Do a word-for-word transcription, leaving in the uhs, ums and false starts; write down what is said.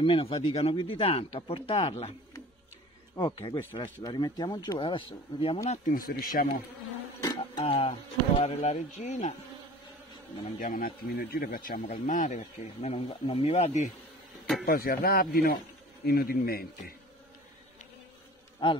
Almeno faticano più di tanto a portarla. Ok, questo adesso la rimettiamo giù. Adesso vediamo un attimo se riusciamo a, a trovare la regina. La mandiamo un attimino giù, le facciamo calmare, perché a me non, non mi va di che poi si arrabbino inutilmente. Allora.